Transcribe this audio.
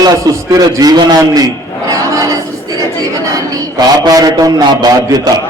సుస్థిర జీవనాన్ని కాపాడటం నా బాధ్యత.